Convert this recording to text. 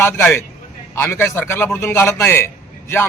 गाव आहेत. आम्ही काही सरकारला बुडून घालत नाही. जे.